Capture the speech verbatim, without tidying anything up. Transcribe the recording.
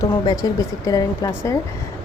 ব্যাচের basic tailoring ক্লাসের।